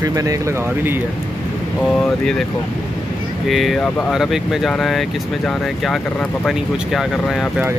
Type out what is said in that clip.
मैंने एक लगा भी ली है और ये देखो कि अब अरबिक में जाना है, किस में जाना है, क्या करना है पता नहीं, कुछ क्या करना है यहाँ पे आगे।